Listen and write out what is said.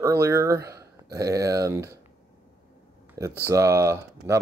Earlier, and it's not